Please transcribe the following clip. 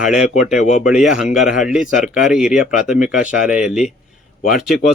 ಹಳೆಕೋಟೆ ಹೋಬಳಿಯ ಹಂಗರಹಳ್ಳಿ ಸರ್ಕಾರಿ ಹಿರಿಯ ಪ್ರಾಥಮಿಕ ಶಾಲೆಯಲ್ಲಿ ವಾರ್ಷಿಕೋತ್ಸವ.